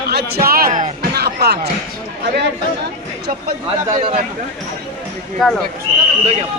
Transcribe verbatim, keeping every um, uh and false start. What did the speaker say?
આ ચાર અને આ પાંચ. હવે આપણને ચપ્પલ. ચાલો.